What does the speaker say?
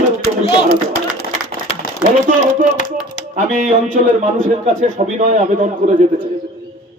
তৃণমূলকে হারাতে হবে। ফলত আমি এই অঞ্চলের মানুষের কাছে সবিনয় আবেদন করে যেতে চাই।